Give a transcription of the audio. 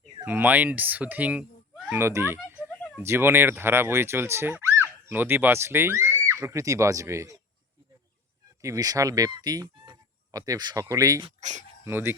Mind soothing নদী। জীবনের ধারা বয়ে চলছে। নদী বাঁচলেই প্রকৃতি বাঁচবে। কি বিশাল ব্যক্তি! অতএব সকলেই নদী।